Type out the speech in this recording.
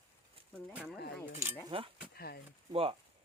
มึงได้หาเมื่อไหร่ถึงได้ ฮะ ถ่าย บ่